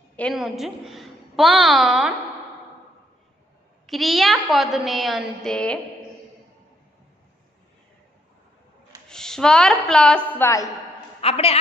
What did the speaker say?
એનું જ, પણ ક્રિયાપદને અંતે સ્વર પ્લસ વાય. આપણે.